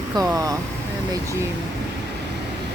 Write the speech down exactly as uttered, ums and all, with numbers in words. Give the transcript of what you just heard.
Ko. Ayan, may gym.